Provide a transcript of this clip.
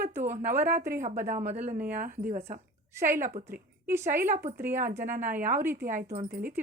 ಇವತ್ತು ನವರಾತ್ರಿ ಹಬ್ಬದ ಮೊದಲನೆಯ ದಿವಸ ಶೈಲಪುತ್ರಿ. ಈ ಶೈಲಪುತ್ರಿಯ ಜನನ ಯಾವ ರೀತಿ ಆಯಿತು ಅಂತೇಳಿ.